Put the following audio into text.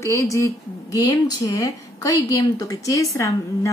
કે જે ગેમ છે, કઈ ગેમ? તો કે ચેસ.